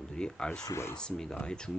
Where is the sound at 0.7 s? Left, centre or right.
Left.